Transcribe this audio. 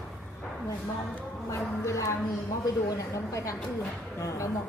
เหมือนมองมันเวลามือมองไปโดนอ่ะแล้วมันไปทางอื่นเรามอง